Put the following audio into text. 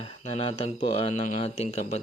Na natagpuan ng ating kapatid.